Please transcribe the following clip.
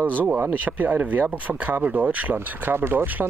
So an. Ich habe hier eine Werbung von Kabel Deutschland. Kabel Deutschland.